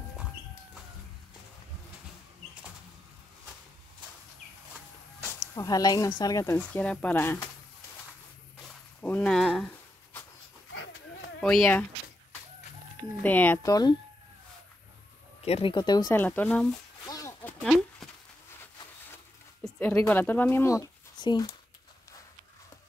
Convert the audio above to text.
Ojalá y no salga tan siquiera para una olla de atol. Qué rico te gusta el atol, amor. ¿Ah? ¿Es rico el atol, va, mi amor? Sí.